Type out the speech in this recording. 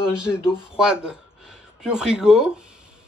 Un jet d'eau froide, puis au frigo.